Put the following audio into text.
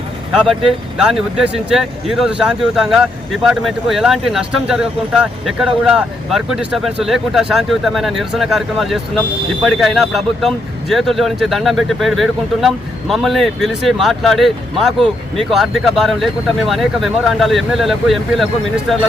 కాబట్టి దాన్ని ఉద్దేశించే ఈరోజు శాంతియుతంగా డిపార్ట్మెంట్కు ఎలాంటి నష్టం జరగకుండా, ఎక్కడ కూడా వర్క్ డిస్టర్బెన్స్ లేకుండా శాంతియుతమైన నిరసన కార్యక్రమాలు చేస్తున్నాం. ఇప్పటికైనా ప్రభుత్వం చేతులు జోడించి దండం పెట్టి వేడుకుంటున్నాం. మమ్మల్ని పిలిచి మాట్లాడి మీకు ఆర్థిక భారం లేకుండా మేము అనేక మెమోరాండాలు ఎమ్మెల్యేలకు, ఎంపీలకు, మినిస్టర్లకు.